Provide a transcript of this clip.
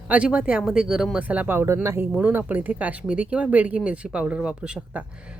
अजिबात यामध्ये गरम मसाला पावडर नाही, म्हणून आपण इथे काश्मीरी किंवा बेडगी मिरची पावडर वापरू शकता.